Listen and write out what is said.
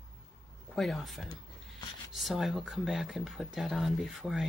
quite often. So I will come back and put that on before I